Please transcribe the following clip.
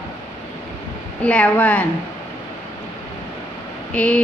11, 8.